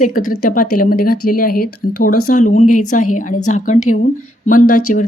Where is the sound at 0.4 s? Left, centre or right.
Left.